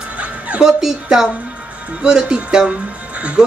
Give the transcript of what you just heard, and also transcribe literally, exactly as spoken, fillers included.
Gotita, Gorotita.